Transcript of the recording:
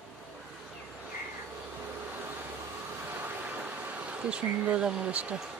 কি সুন্দর আম গাছটা।